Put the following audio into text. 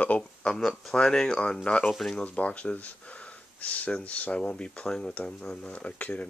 I'm not planning on not opening those boxes since I won't be playing with them. I'm not a kid.